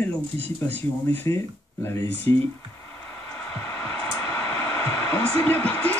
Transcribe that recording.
Anticipation, en effet. Lavezzi. On s'est bien parti.